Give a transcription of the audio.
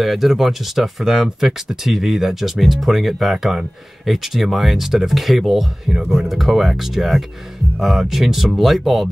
I did a bunch of stuff for them, fixed the TV. That just means putting it back on HDMI instead of cable, you know, going to the coax jack. Changed some light bulbs.